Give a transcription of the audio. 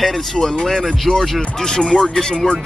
Headed to Atlanta, Georgia. Do some work, get some work.